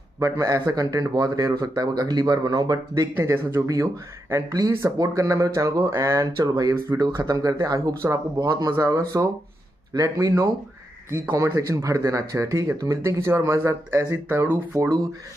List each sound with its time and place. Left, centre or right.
0.2 s speech: right
3.2 s speech: right
6.4 s speech: right
7.0 s speech: right
11.1 s a man's voice: right
14.8 s speech: right